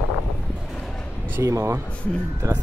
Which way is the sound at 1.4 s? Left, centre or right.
Right.